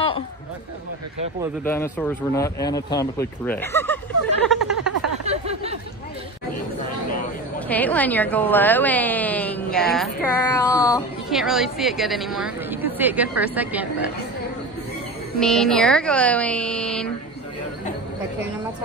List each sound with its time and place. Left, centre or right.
1.6 s speech: centre
5.2 s a sound: centre
7.6 s a woman's voice: centre
11.2 s a woman's voice: centre
15.4 s a woman's voice: centre